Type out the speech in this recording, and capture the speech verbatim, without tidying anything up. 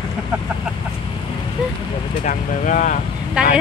เดี๋ยวมันจะดังไปว่า ดังใน